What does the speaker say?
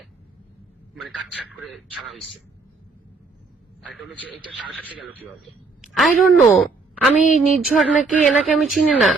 মানে কাটছাট করে ছাড়া হয়েছে। আর এটা হলো যে এটা তার কাছে গেল কিভাবে? I don't know. আমি নির্ঝর নাকি এনাকে আমি চিনি না।